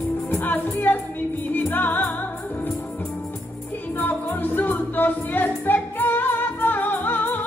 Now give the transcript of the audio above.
Así es mi vida y no consulto si es pecado.